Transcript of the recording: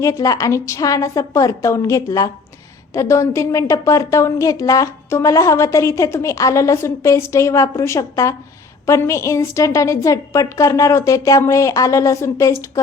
घेतला आणि छान असं परतवून घेतला. तर 2-3 मिनटं परतवून घेतला. तुम्हाला हवं तर इथे तुम्ही आलं लसूण पेस्टही वापरू शकता, पण मी इन्स्टंट आणि झटपट करणार होते, त्यामुळे आलं लसूण पेस्ट.